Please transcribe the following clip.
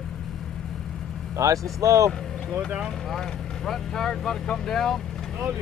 Nice and slow. Slow it down. All right. Front tire's about to come down.